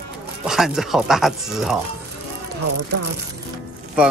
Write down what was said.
哇，你这好大只哦！好大只。